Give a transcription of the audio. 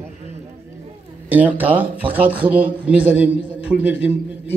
Инқа фақат худмон мезадем, пул мегирифтем.